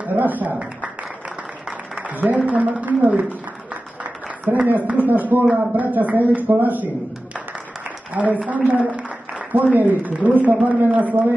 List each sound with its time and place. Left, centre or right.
0.0 s a sound: right
2.0 s a man's voice: right
8.1 s a woman's voice: right